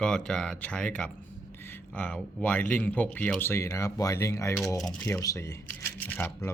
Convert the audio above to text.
ก็จะใช้กับ wiring พวก PLC นะครับ wiring I/O ของ PLC นะครับ